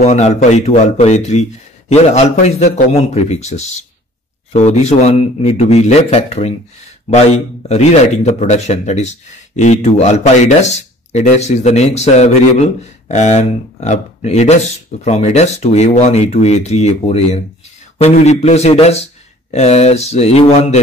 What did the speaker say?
Alpha A2, alpha A3. Here alpha is the common prefixes. So this one need to be left factoring by rewriting the production, that is A2 alpha A dash. A dash is the next variable, and A dash from A dash to A1, A2, A3, A4, AN. When you replace A dash as A1, then